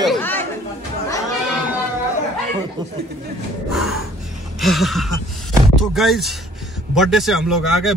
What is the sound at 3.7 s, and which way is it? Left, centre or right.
Snort, centre.